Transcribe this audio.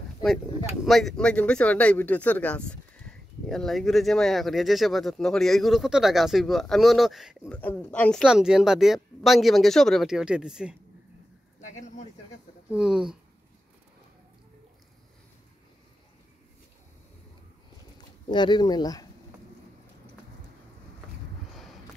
মাইজুম বেশি আবার ডায়াবেটিসের গাছ। আল্লাহ, এগুলো যে মায়া করিয়া, যে সেবা যত্ন করিয়া, এগুলো কতটা গাছ হইব। আমি অন্য আনছিলাম যেন বাদে ভাঙ্গি ভাঙ্গি সবরে বাটিয়ে বাটিয়ে দিছি। গাড়ির মেলা।